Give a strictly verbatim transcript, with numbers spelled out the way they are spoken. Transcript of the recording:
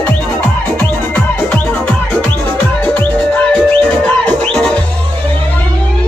(no speech)